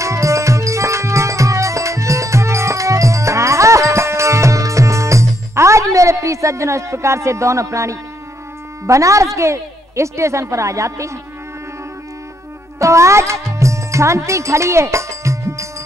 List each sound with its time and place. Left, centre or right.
0.0 s music: right
8.8 s a woman's voice: right
12.7 s music: right